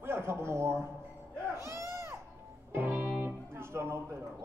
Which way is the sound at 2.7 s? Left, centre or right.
Right.